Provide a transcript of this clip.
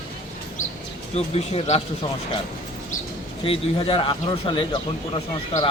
24-এর রাষ্ট্র সংস্কার, সেই 2018 সালে যখন কোটা সংস্কার।